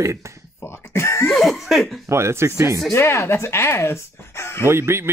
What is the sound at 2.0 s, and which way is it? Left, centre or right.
Speech, right.